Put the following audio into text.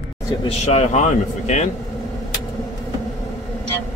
Let's get this show home if we can.